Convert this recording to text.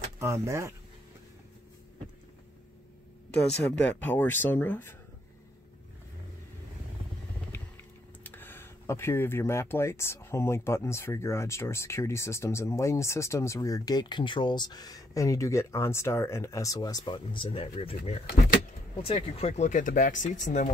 On that. Does have that power sunroof. Up here you have your map lights, HomeLink buttons for your garage door security systems and lighting systems, rear gate controls, and you do get OnStar and SOS buttons in that rearview mirror. We'll take a quick look at the back seats and then we'll